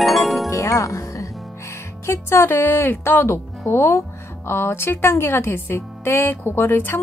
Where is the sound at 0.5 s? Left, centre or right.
Left.